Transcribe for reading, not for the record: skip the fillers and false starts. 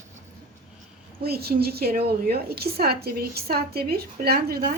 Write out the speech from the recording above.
Bu ikinci kere oluyor. 2 saatte bir, 2 saatte bir blenderdan.